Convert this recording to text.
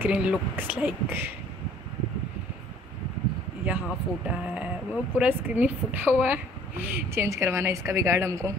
Screen looks like यहाँ फूटा है, वो पूरा स्क्रीन ही फूटा हुआ है। चेंज करवाना है इसका भी गार्ड हमको।